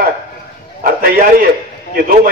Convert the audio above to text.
और तैयारी है कि 2।